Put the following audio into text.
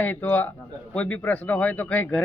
તો કોઈ બી પ્રશ્ન હોય તો કઈ ઘરે.